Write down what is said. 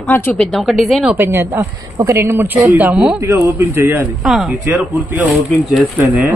చూపిద్దాం. ఒక design open చేద్దాం, ఒక రెండు మూడు చూద్దాము. పూర్తిగా ఓపెన్ చేయాలి. ఈ చీర పూర్తిగా ఓపెన్ చేస్తేనే.